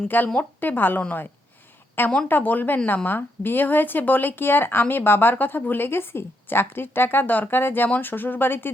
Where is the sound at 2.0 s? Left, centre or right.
Left.